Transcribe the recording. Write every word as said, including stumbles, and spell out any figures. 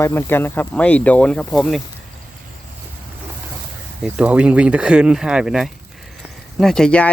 เหมือนกันนะครับ ไม่โดนครับผมนี่ ไอตัววิ่งวิ่งตะคืนหายไปไหน น่าจะย้าย